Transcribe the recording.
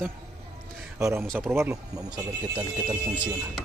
Ahora vamos a probarlo, vamos a ver qué tal funciona.